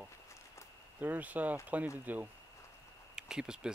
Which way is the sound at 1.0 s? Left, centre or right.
Right.